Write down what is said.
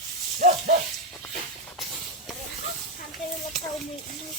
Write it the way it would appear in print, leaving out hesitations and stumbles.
Saan kayo latta umuwi?